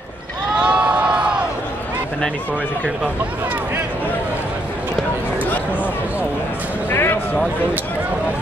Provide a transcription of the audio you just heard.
The 94 is a curveball.